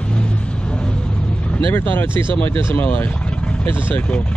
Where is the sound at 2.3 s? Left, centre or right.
Left.